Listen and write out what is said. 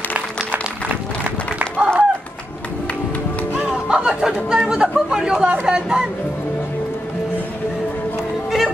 Ama çocuklarımı da koparıyorlar benden. Büyük